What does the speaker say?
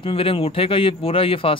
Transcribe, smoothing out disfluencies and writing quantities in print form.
मेरे अंगूठे का ये पूरा ये फासला।